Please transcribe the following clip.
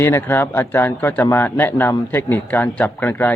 นี้นะครับ อาจารย์ก็จะมาแนะนำเทคนิคการจับกรรไกร